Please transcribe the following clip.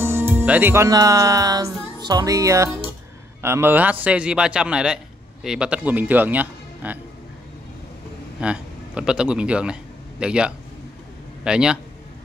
Đấy thì con Sony MHC J300 này đấy thì bật tắt nguồn bình thường nhá. Đấy. Vẫn bật tắt nguồn bình thường này, được chưa? Đấy nhá.